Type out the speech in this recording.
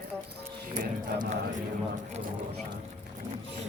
Święta Maryjo, Matko Boża, módl się.